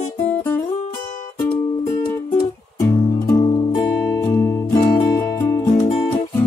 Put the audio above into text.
(no speech)